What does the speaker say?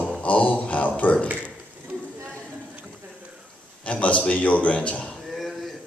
Oh, how pretty. That must be your grandchild.